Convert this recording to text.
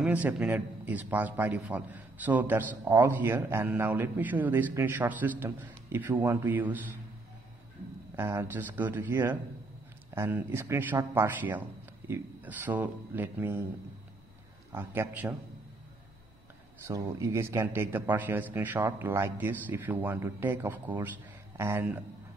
SafetyNet is passed by default. So that's all here. And now let me show you the screenshot system. If you want to use, just go to here and screenshot partial. So let me capture. So you guys can take the partial screenshot like this if you want to take, of course. And